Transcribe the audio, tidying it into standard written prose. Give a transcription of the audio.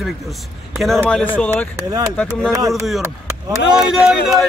Bekliyoruz. Kenar Mahallesi olarak takımdan gurur duyuyorum. Lay lay lay.